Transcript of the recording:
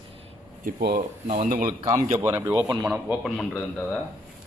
இப்போது நான் வந்து உங்களுக்கு காமிக்க போகிறேன் எப்படி ஓப்பன் பண்ணுறதுன்றதை.